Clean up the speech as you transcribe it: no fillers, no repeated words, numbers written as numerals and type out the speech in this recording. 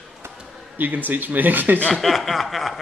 You can teach me.